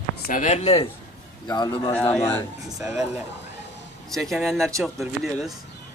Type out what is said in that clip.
Severler. Yağlı bazlamayı. Severler. Çekemeyenler çoktur biliyoruz.